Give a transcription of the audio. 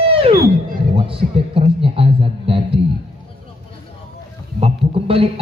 Lewat spek kerasnya Azan tadi. Mampu kembali.